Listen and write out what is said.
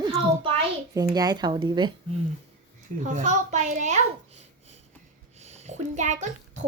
เข้าไป เสียงยายเฒ่าดีเว้ย อืมคือ พอเข้าไปแล้ว คุณยายก็